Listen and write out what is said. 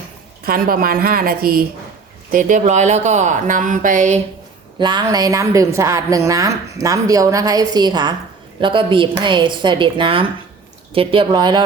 คั้นประมาณ 5 นาที เสร็จเรียบร้อยแล้วก็นำไป ล้างในน้ำดื่มสะอาดหนึ่งน้ำน้ำเดียวนะคะ FC ค่ะ แล้วก็บีบให้สะเด็ดน้ำ เสร็จเรียบร้อยแล้ว